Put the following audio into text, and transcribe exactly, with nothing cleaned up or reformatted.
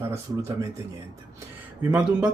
Fare assolutamente niente. Vi mando un bacio.